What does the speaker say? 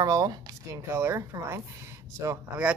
Normal skin color for mine. So I've got